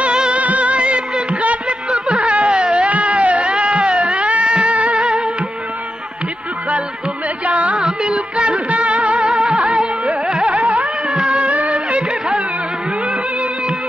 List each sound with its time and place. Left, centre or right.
0.0 s music: right
7.4 s music: right
7.7 s music: centre
9.3 s music: centre
10.4 s carnatic music: right
10.8 s music: centre; by 12.0 s right